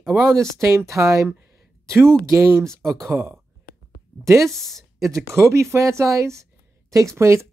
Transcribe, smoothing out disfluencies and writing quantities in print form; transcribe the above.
Around the same time, two games occur. This is the Kirby franchise, takes place